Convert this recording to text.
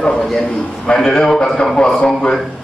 Kwa jamii. Maendeleo katika mkoa wa Songwe.